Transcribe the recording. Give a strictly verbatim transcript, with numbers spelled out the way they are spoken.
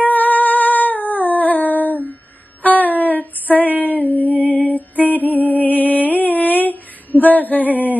अक्सर तेरे बगैर।